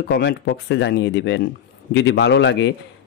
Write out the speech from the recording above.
Comment বক্সে জানিয়ে দিবেন। যদি ভালো লাগে।